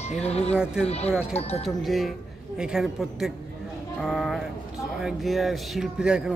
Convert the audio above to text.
এই রবীন্দ্রনাথের উপর আজকে প্রথম যে এখানে প্রত্যেক যে শিল্পীরা এখানে।